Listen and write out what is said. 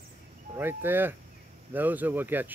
Right there, those are what get